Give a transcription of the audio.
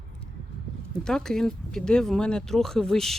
І так він піде в мене трохи вище.